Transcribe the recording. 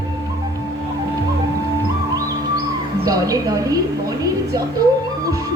দলে দলে বনের যত পশু।